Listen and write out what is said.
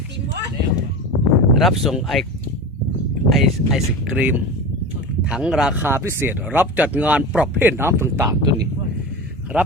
รับส่งไอศกรีม ถังราคาพิเศษ รับจัดงานประเภทน้ำต่างๆ ตัวนี้ รับ